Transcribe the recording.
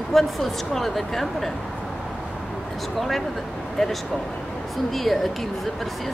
Quando fosse escola da Câmara, a escola era escola. Se um dia aquilo desaparecesse,